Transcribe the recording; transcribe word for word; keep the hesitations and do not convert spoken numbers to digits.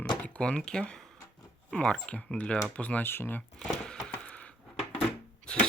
Іконки, марки для позначення. Це.